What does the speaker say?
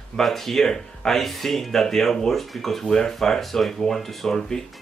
But here, I think that they are worse because we are far, so if we want to solve it,